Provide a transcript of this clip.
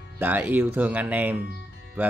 đã yêu thương anh em. Và.